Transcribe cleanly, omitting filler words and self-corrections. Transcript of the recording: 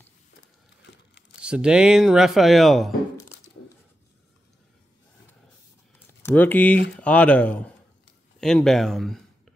Ceddanne Rafaela. Rookie auto. Inbound.